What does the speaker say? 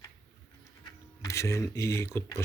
Ibig sabihin, iikot pa.